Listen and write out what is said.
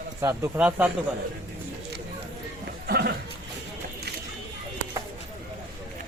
চার দোকান, চার দোকানে।